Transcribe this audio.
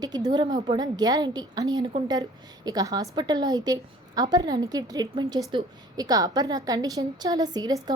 ఇంటికి దూరం అయిపోవడం గ్యారంటీ అని అనుకుంటారు. ఇక హాస్పిటల్లో అయితే అపర్ణానికి ట్రీట్మెంట్ చేస్తూ ఇక అపర్ణ కండిషన్ చాలా సీరియస్గా.